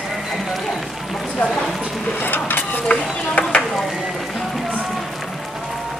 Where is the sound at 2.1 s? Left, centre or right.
Left.